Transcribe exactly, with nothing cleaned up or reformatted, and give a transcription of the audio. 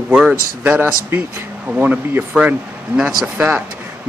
Words that I speak, I wanna be your friend, and that's a fact.